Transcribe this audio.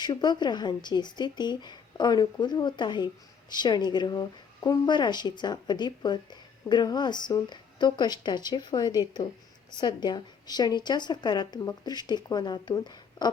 शुभ ग्रहांची स्थिती अनुकूल होत आहे. शनिग्रह कुंभ राशीचा अधिपत ग्रह असून तो कष्टाचे फळ देतो. सध्या शनीच्या सकारात्मक दृष्टिकोनातून.